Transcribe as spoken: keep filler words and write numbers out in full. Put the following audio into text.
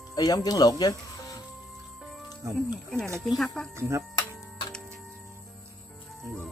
Y giống trứng luộc chứ. Không. Cái này là trứng hấp á. Trứng hấp.